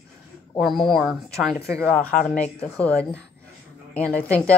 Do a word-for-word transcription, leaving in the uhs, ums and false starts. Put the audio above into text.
or more trying to figure out how to make the hood. And I think that